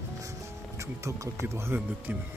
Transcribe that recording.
중턱 같기도 하는 느낌입니다.